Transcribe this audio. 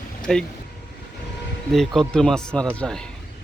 এই কদ্দুর মাছ মারা যায়।